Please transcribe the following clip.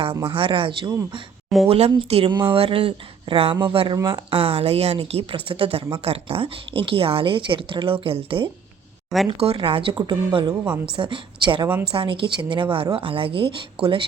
మహారాజు మూలం తిరుమవరల్ రామవర్మ ఆలయానికి ప్రస్తుత ధర్మకర్త. ఇంక ఈ ఆలయ చరిత్రలోకి వెళ్తే ట్రావెన్కోర్ రాజకుటుంబాలు చెరవంశానికి చెందినవారు. అలాగే కుల.